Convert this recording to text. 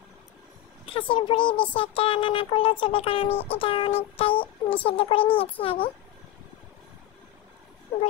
খাসির ভুঁড়ি বেশি একটা রান্না না করলেও চলবে, কারণ আমি এটা অনেকটাই সেদ্ধ করে নিয়েছি আগে।